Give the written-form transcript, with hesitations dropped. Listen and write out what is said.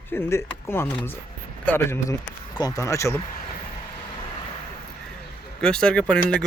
Şimdi kumandamızı, aracımızın kontağını açalım. Gösterge panelinde.